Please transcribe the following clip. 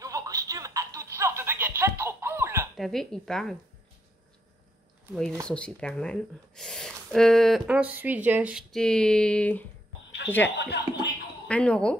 Nouveau costume à toutes sortes de gadgets trop cool. T'as vu, il parle. Bon, il veut son Superman. Ensuite, j'ai acheté 1 euro.